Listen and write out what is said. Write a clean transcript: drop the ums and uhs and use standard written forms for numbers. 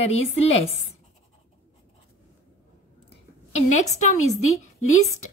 Is less. And next term is the least.